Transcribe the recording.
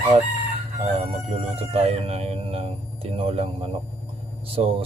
At magluluto tayo na yun ng tinolang manok. So